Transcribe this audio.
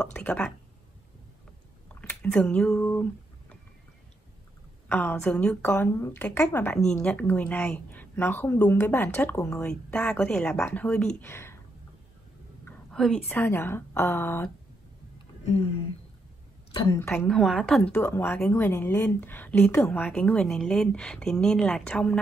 Thì các bạn dường như có cái cách mà bạn nhìn nhận người này nó không đúng với bản chất của người ta. Có thể là bạn hơi bị sao nhở? Thần thánh hóa, thần tượng hóa cái người này lên, lý tưởng hóa cái người này lên. Thế nên là trong